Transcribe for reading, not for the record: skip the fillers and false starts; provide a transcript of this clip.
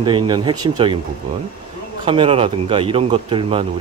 돼 있는 핵심적인 부분, 카메라라든가 이런 것들만.